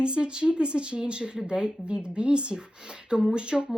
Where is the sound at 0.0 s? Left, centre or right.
Right.